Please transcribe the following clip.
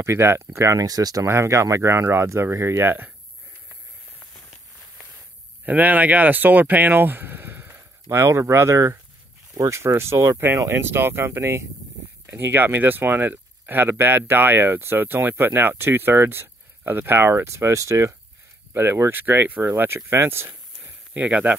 Copy that grounding system. I haven't got my ground rods over here yet. And then I got a solar panel. My older brother works for a solar panel install company, and he got me this one. It had a bad diode, so it's only putting out 2/3 of the power it's supposed to, but it works great for electric fence. I think I got that.